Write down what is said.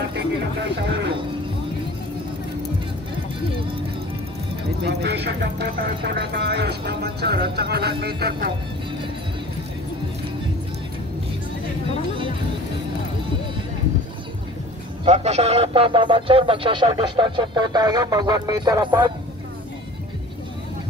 Ating ilagay sa ulo. Mag-patient lang po tayo po na maayos, ma'am and sir, at saka 1 meter po. Pakisuyo po, ma'am and sir, mag-social distancing po tayo, mag 1 meter apart.